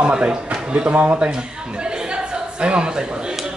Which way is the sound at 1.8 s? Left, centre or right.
Right.